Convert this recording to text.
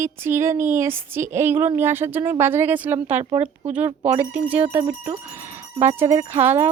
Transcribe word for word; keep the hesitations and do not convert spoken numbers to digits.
চিড়ে নিয়ে এসেছি। এইগুলো নিয়ে আসার জন্যই বাজারে গেছিলাম। তারপরে পুজোর পরের দিন যেহেতু আমি একটু বাচ্চাদের খাওয়া দাওয়া।